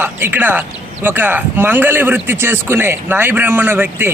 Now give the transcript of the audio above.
ఇక్కడ ఒక మంగలి వృత్తి చేసుకునే నాయి బ్రాహ్మణ వ్యక్తి.